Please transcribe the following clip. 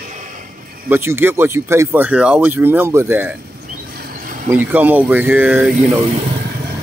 But you get what you pay for here. Always remember that. When you come over here, you know,